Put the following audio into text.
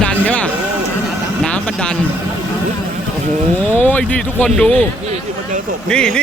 ดันใช่ป่ะ น้ำมันดัน โอ้โหนี่ทุกคนดู นี่ที่มาเจอศพ นี่